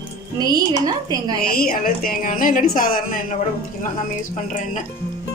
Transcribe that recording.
நெய் இல்லைன்னா தேங்காய் நெய் அல்லது தேங்காய் எண்ணெய், இல்லாட்டி சாதாரண எண்ணெய் கூட ஊற்றிக்கலாம், நம்ம யூஸ் பண்ணுற எண்ணெய்.